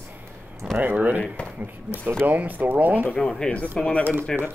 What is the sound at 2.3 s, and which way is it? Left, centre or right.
Speech, right.